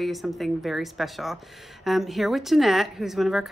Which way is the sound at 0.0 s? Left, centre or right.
Centre.